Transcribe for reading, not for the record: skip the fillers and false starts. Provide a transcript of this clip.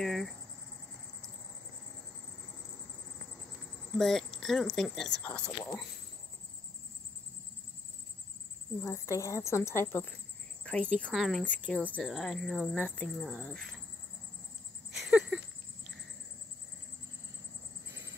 But I don't think that's possible. Unless they have some type of crazy climbing skills that I know nothing of.